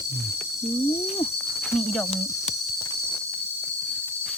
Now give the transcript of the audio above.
โอ้มีอีกดอกหนึ่ง